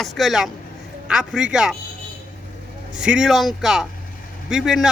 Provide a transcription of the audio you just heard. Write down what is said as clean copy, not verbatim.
আজকে এলাম আফ্রিকা, শ্রীলঙ্কা, বিভিন্ন।